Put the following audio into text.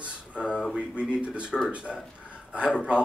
We need to discourage that. I have a problem.